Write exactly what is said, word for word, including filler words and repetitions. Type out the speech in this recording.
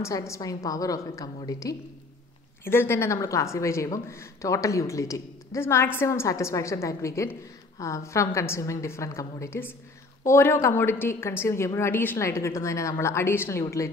Satisfying power of a commodity. ഇതിൽ തന്നെ നമ്മൾ ക്ലാസിഫൈ ചെയ്യുമ്പം total utility, it is maximum satisfaction that we get from consuming different commodities. ഓരോ commodity consume ചെയ്യുമ്പോഴും additional ആയിട്ട് കിട്ടുന്നതിനെ നമ്മൾ അഡീഷണൽ യൂട്ടിലിറ്റി.